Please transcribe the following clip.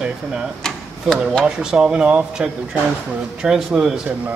Safe or not. Fill their washer solvent off, check their transfluid. Transfluid is hidden